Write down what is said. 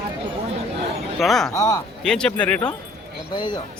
ఏం చెప్పిన రేటు? 75.